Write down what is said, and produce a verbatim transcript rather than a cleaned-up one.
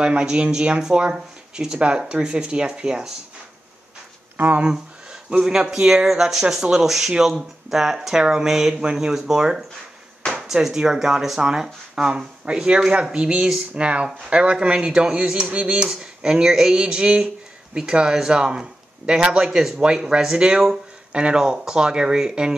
My G and G M four shoots about three fifty F P S. Um, moving up here, that's just a little shield that Taro made when he was bored. It says DeRogatis on it. Um, right here we have B Bs. Now, I recommend you don't use these B Bs in your A E G because um, they have like this white residue and it'll clog every in.